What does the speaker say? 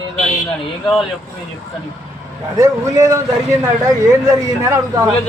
ఏం జరిగిందని ఏం కావాలి చెప్పు, నేను చెప్తాను. అదే ఊళ్ళేదో జరిగిందట, ఏం జరిగింది అని అడుగుతాను.